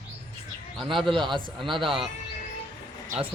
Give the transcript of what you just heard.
అనాథ.